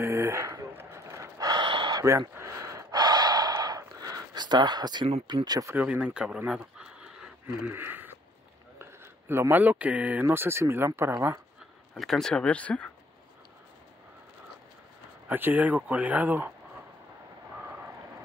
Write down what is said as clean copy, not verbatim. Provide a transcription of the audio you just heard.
Vean. Está haciendo un pinche frío bien encabronado. Lo malo que no sé si mi lámpara va. Alcance a verse. Aquí hay algo colgado.